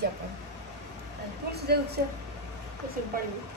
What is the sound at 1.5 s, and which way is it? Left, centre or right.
Speech, right.